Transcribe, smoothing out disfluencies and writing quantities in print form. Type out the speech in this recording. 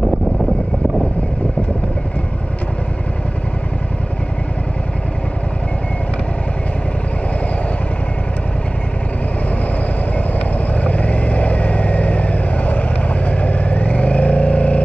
(no speech)